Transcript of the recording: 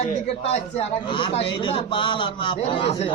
একদিকে আসছে আর একদিকে আসছে না।